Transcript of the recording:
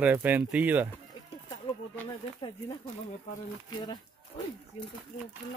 Arrepentida. Es que están los botones de estas jeans cuando me paro en las piedras. Uy, siento como que